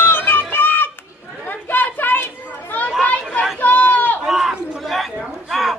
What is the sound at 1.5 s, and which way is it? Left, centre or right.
Chatter, left.